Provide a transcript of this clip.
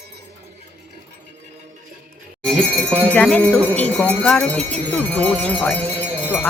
জানেন তো, এই গঙ্গা আরতি কিন্তু রোজ হয়। তো।